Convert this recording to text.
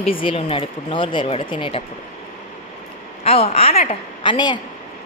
బిజీలో ఉన్నాడు ఇప్పుడు, నోరు తెరవాడు తినేటప్పుడు. ఆనట అన్నయ్య.